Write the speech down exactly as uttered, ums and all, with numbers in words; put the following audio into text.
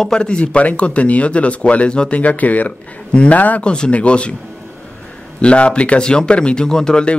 Participar en contenidos de los cuales no tenga que ver nada con su negocio. La aplicación permite un control de